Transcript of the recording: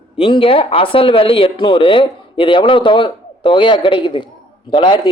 இங்கே அசல் வேல்யூ 800. இது எவ்வளோ தொகையாக கிடைக்குது? 920.